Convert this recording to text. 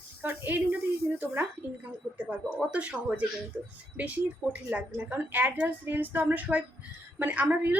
কারণ এই দুটো থেকে কিন্তু তোমরা ইনকাম করতে পারবে অত সহজে, কিন্তু বেশি কঠিন লাগবে না। কারণ অ্যাড রিলস তো আমরা সবাই মানে আমরা রিলস।